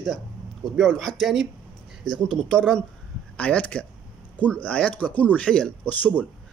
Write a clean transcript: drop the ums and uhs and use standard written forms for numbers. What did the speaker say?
ده وتبيعه لحد تاني إذا كنت مضطرا، اعيتك كل الحيل والسبل.